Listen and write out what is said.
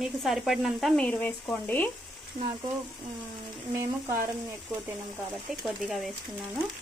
మీకు సరిపడినంత మీరు వేసుకోండి. మేము కారం ఎక్కువ తినం కాబట్టి కొద్దిగా వేస్తున్నాను.